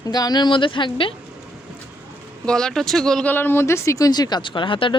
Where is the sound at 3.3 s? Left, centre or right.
Left.